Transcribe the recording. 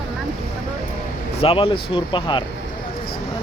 জাবালে সুর পাহাড়।